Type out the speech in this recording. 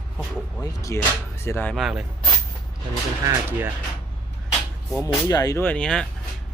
โอ้โหเกียร์เสียดายมากเลย อันนี้เป็น 5 เกียร์ หัวหมูใหญ่ด้วยนี่ฮะ